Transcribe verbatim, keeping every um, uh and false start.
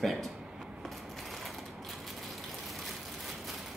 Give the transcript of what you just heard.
Respect.